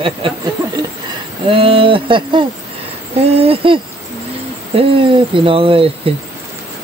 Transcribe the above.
ພີ່ນ້ອງເອີຍ.